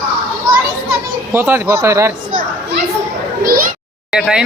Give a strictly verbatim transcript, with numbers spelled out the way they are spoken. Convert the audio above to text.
పోతుంది పోతుంది రా. ట్రైన్.